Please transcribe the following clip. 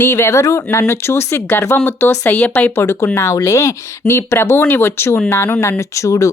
నీవెవరు? నన్ను చూసి గర్వముతో శయ్యపై పడుకున్నావులే, నీ ప్రభువుని వచ్చి ఉన్నాను, నన్ను చూడు.